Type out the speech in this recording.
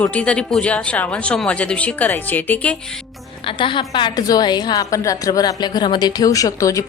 छोटी तरी पूजा श्रावण सोमवारच्या दिवशी करायची आहे. ठीक आहे. आता हा पाट जो आहे हा आपण रात्रभर आपल्या घरामध्ये ठेवू शकतो. जी.